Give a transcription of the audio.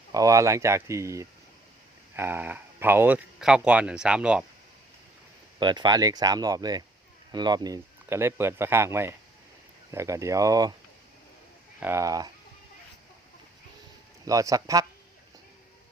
เพราะว่าหลังจากที่ เผาข้าวกวนนั่นสามรอบ เปิดฝาเหล็กสามรอบเลย รอบนี้ก็เลยเปิดฝาข้างไว้ แล้วก็เดี๋ยว รอสักพัก